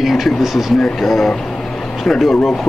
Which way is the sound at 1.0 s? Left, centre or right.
Centre.